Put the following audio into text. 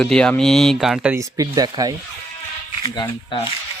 যদি আমি গানটার স্পিড দেখাই, গানটা।